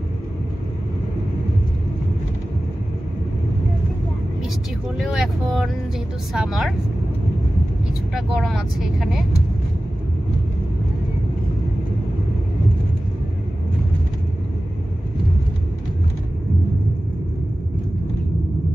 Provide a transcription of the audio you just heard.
বৃষ্টি হলেও এখন যেহেতু সামার, কিছুটা গরম আছে এখানে।